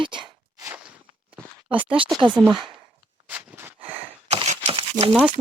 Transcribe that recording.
У вас теж така зима? Бо в нас